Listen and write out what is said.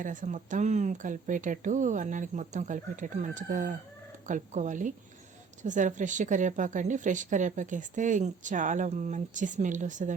రసం మొత్తం కలిపేటట్టు, అన్నానికి మొత్తం కలిపేటట్టు మంచిగా కలుపుకోవాలి. చూసారా, ఫ్రెష్ కరివేపాకు అండి. ఫ్రెష్ కరివేపాకు వేస్తే చాలా మంచి స్మెల్ వస్తుంది.